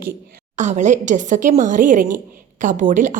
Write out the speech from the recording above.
അവളെ ഡ്രസ്സൊക്കെ മാറി ഇറങ്ങി. കബോർഡിൽ.